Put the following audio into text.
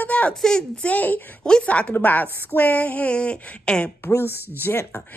About today, we talking about Squarehead and Bruce Jenner.